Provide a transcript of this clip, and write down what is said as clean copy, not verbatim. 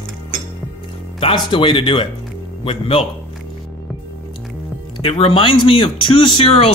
That's the way to do it, with milk. It reminds me of two cereals.